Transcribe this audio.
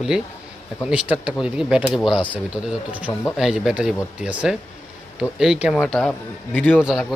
খুলি, এখন স্টার্টটা করে দেখি ব্যাটারি ভরা আছে ভিতরে যতটুকু সম্ভব। এই যে ব্যাটারি ভর্তি আছে। তো এই ক্যামেরাটা ভিডিও যারা।